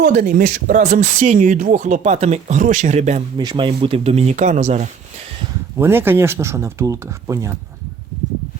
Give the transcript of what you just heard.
Проданий, ми ж разом з Сенею двох лопатами гроші гребем. Ми ж маємо бути в Домінікано зараз. Вони, звісно, що на втулках, понятно.